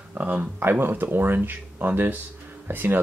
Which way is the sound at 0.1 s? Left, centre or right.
Right.